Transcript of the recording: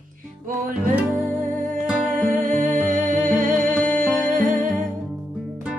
Volver.